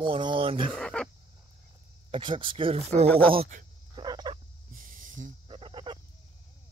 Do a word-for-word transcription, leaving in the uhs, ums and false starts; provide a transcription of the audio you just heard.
Going on? I took Scooter for a walk.